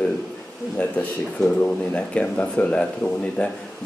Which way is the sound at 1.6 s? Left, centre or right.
Centre.